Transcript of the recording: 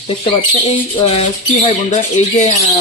দেখতে পাচ্ছ এই কি হয় বন্ধুরা, এই যে।